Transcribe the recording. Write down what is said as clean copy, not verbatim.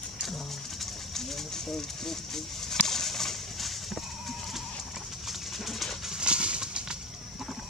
ទៅគ្រប់។